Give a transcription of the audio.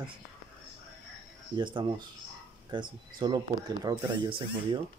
Ya estamos casi. Solo porque el router ayer se jodió.